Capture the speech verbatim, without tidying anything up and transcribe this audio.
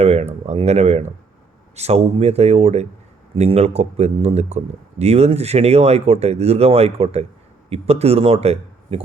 വേണം, അങ്ങനെ വേണം. സൗമ്യതയോടെ നിങ്ങൾക്കൊപ്പം എന്നും നിൽക്കുന്നു. ജീവിതം ക്ഷണികമായിക്കോട്ടെ, ദീർഘമായിക്കോട്ടെ, ഇപ്പം തീർന്നോട്ടെ, ഇനി.